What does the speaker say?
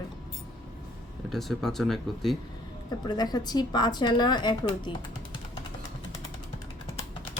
এটা হচ্ছে 5 আনা 1 রতি। তারপরে দেখাচ্ছি 5 আনা 1 রতি।